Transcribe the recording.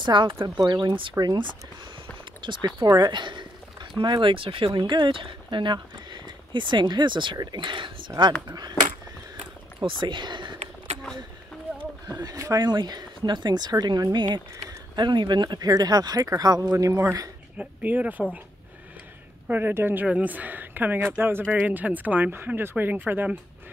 South of Boiling Springs, just before it. My legs are feeling good, and now he's saying his is hurting. So I don't know. We'll see. Finally, nothing's hurting on me. I don't even appear to have hiker hobble anymore. But beautiful rhododendrons coming up. That was a very intense climb. I'm just waiting for them.